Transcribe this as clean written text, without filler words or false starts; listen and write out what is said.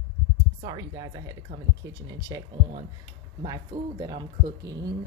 Sorry, you guys, I had to come in the kitchen and check on my food that I'm cooking.